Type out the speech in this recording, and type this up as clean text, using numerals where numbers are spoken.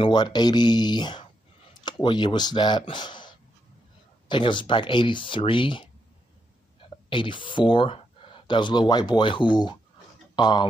What, 80, what year was that? I think it was back 83, 84. That was a little white boy who